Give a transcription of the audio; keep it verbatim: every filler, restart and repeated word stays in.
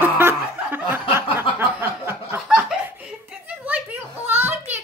This is like the longest.